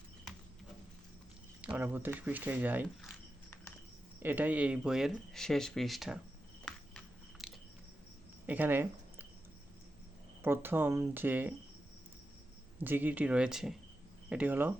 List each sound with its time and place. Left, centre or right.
1.6 s speech: centre
4.2 s speech: centre
6.7 s a sound: centre
8.4 s speech: centre
10.4 s speech: centre
12.8 s speech: centre